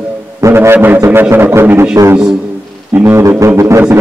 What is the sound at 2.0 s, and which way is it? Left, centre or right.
Speech, right.